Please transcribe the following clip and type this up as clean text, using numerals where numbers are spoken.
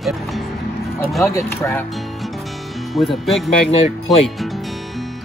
A nugget trap with a big magnetic plate.